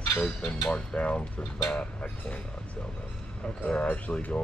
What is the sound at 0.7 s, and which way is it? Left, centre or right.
Speech, left.